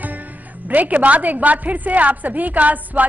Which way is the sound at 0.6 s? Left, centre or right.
Right.